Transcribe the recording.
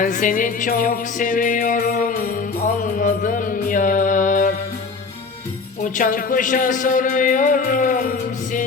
Ben seni çok seviyorum, anladım yar. Uçan kuşa soruyorum.